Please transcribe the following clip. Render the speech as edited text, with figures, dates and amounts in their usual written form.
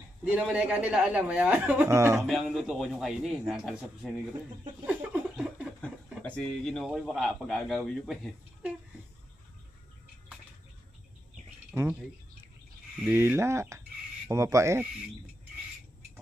Hindi naman eh kanila alam. Kaya Ah. Mamaya ang luto ko yung kainin. Nantala sa sinigro. Kasi kinuha ko baka pag-aagawin nyo pa eh. Hmm? Dila. Kumapait.